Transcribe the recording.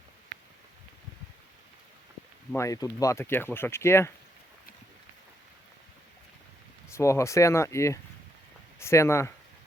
Має тут два таких лошачки. Свого сина і сина.